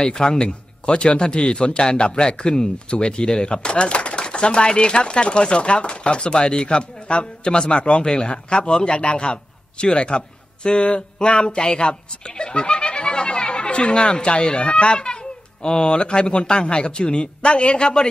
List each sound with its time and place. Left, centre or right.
0.2 s a man's voice: left
11.3 s a man's voice: left